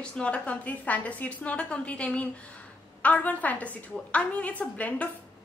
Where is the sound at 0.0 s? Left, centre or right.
Centre.